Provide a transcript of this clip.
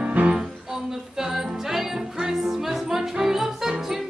On the third day of Christmas, my true love sent to